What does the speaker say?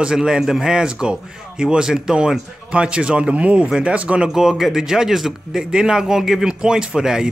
Wasn't letting them hands go. He wasn't throwing punches on the move, and that's going to go get the judges. They're not going to give him points for that.